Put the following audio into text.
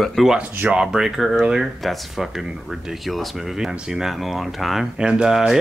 We watched Jawbreaker earlier. That's a fucking ridiculous movie. I haven't seen that in a long time. And